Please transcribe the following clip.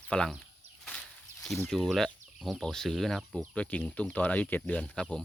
ฝรั่ง กิมจูและหงเป่าสือนะครับปลูกด้วยกิ่งตุ้มตอนอายุ 7 เดือนครับผม